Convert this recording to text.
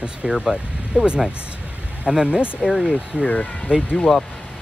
Atmosphere, but it was nice. And then this area here, they do up.